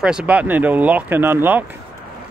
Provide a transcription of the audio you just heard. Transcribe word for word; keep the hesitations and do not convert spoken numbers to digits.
Press a button, it'll lock and unlock.